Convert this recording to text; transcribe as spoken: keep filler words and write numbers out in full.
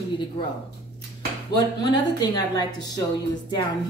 To grow. What one other thing I'd like to show you is down